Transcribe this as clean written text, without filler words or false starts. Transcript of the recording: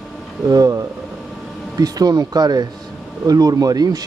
Pistonul care îl urmărim și